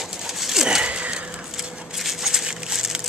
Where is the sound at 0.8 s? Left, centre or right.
Right.